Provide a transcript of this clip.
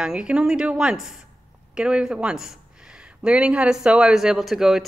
You can only do it once. Get away with it once. Learning how to sew, I was able to go